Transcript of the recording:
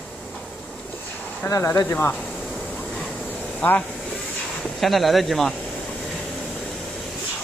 现在来得及吗？啊？现在来得及吗？